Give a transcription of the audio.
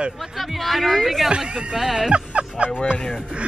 What's up, I don't think I look the best. All right, we're in here.